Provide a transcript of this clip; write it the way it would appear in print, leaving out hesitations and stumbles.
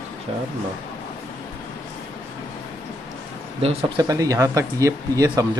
4 9। देखो सबसे पहले यहाँ तक ये समझो।